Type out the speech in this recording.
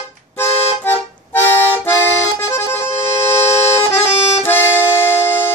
(no speech)